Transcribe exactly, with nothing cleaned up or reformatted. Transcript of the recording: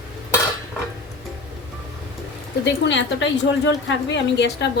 তো দেখুন এতটাই ঝোল ঝোল থাকবে। আমি গ্যাসটা।